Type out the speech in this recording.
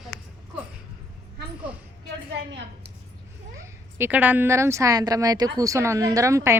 ఇక్కడ అందరం సాయంత్రం అయితే కూర్చొని అందరం టైం.